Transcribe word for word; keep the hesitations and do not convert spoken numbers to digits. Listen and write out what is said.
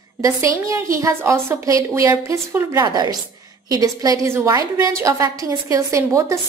The same year he has also played We Are Peaceful Brothers. He displayed his wide range of acting skills in both the